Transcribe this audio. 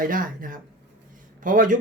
ได้นะครับ เพราะว่ายุบ